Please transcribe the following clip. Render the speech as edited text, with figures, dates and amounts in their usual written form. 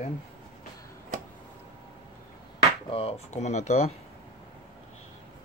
Yan. Off ko muna to.